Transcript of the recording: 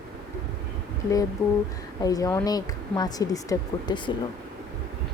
লেবু, এই যে অনেক মাছি ডিস্টার্ব করতেছিল।